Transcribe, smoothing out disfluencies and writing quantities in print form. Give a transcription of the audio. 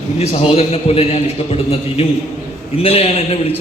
കുഞ്ഞു സഹോദരനെ പോലെ ഞാൻ ഇഷ്ടപ്പെടുന്ന ടിനു ഇന്നലെയാണ് എന്നെ വിളിച്ച്.